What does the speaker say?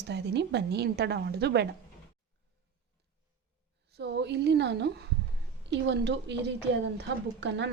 ಇದ್ದೀನಿ. ಬನ್ನಿ, ಇನ್ನು ತಡ ಮಾಡೋದು ಬೇಡ. ಸೊ ಇಲ್ಲಿ ನಾನು ಈ ರೀತಿಯಾದಂತಹ ಬುಕ್ಕನ್ನು.